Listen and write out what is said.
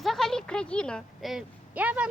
Взагалі країна. Я вам